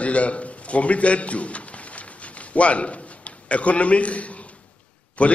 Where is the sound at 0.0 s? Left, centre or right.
Left.